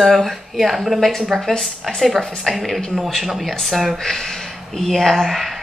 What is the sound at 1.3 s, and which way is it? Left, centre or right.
Speech, centre.